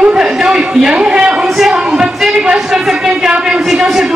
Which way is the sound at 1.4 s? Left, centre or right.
Centre.